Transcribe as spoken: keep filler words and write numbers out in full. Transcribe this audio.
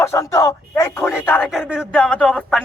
বসন্ত এই খুনি তারেকের বিরুদ্ধে আমাদের অবস্থান।